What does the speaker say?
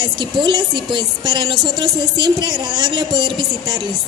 Esquipulas y pues para nosotros es siempre agradable poder visitarles.